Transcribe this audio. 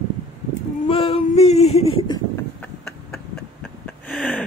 Mami.